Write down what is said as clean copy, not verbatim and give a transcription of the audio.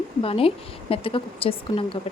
బాగానే మెత్తగా కుక్ చేసుకున్నాం కాబట్టి.